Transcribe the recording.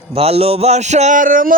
ভালোবাসার।